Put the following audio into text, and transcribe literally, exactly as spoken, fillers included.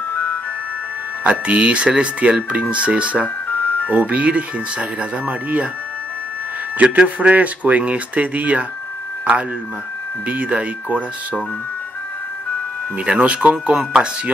A ti, celestial princesa, oh Virgen Sagrada María, yo te ofrezco en este día alma, vida y corazón. Míranos con compasión.